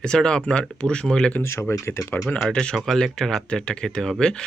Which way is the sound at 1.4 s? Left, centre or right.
Left.